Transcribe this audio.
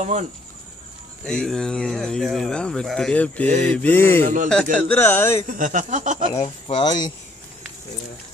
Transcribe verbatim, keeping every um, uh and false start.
இதுதான் birthday baby. நல்வாழ்த்துக்கள். அட பாவி.